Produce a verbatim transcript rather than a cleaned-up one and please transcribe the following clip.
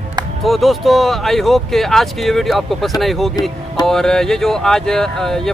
तो दोस्तों, I hope कि आज की ये वीडियो आपको पसंद आई होगी और ये जो आज ये।